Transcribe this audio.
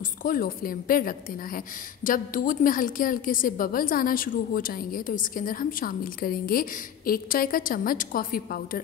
उसको low flame पे रख देना है। जब दूध में हल्के हल्के से बबल्स आना शुरू हो जाएंगे तो इसके अंदर हम शामिल करेंगे 1 चाय का चम्मच कॉफ़ी पाउडर।